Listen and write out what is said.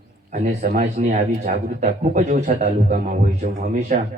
અને સમાજની આવી જાગૃતતા ખૂબ જ ઓછા તાલુકામાં હોય છે. હું હંમેશા